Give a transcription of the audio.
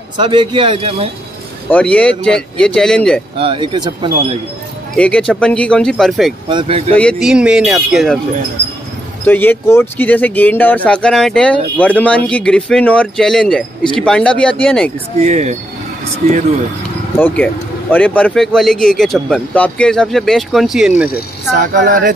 सब एक ही आइटम है। और ये चैलेंज है। हाँ, AK56 वाले की। AK56 की कौन सी? परफेक्ट। परफेक्ट। तो ये तीन मेन है आपके हिसाब से। तो ये कोट्स की जैसे गेंडा और साकराट है, वर्धमान की ग्रिफिन और चैलेंज है। इसकी पांडा भी आती है ना? इसकी ये दो है। ओके। और ये परफेक्ट वाले की AK56। तो आपके हिसाब से बेस्ट कौन सी है इनमें से? साकलाट है।